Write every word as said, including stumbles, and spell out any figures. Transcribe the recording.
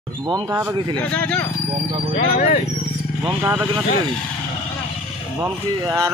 Bomb କାହା ପାଖରେ ଥିଲା? ବମ୍ କାହା ପାଖରେ ନଥିଲା ବି? ବମ୍ କି?